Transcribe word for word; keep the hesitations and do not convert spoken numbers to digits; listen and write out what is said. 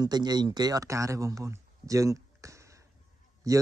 ទិញអីគេអត់កើតទេបងប្អូនយើង។